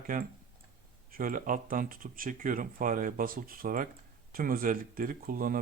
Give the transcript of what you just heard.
Şöyle alttan tutup çekiyorum. Fareye basılı tutarak tüm özellikleri kullanabiliyorum.